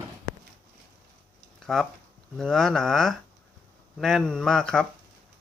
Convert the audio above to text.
ครับ เนื้อหนา แน่นมากครับ